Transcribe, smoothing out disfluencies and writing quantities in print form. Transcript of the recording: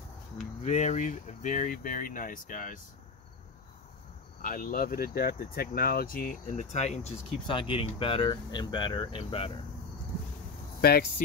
Very, very, very nice, guys. I love it to death. The technology in the Titan just keeps on getting better and better and better. Back seat.